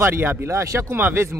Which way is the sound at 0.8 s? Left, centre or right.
Right.